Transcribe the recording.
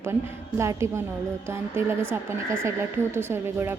आपण लाटी बनवलं होतं आणि ते लगेच आपण एका साईडला ठेवतो सर्व गोळा.